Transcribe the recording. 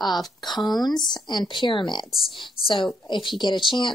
of cones and pyramids. So if you get a chance,